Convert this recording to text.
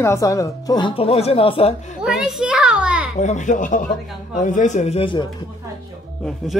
拿3了，彤彤你先拿3。我还没写好哎。我还没写好。好，你先写，你先写。太久了。嗯，你先。